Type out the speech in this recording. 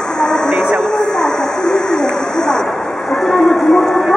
電車を。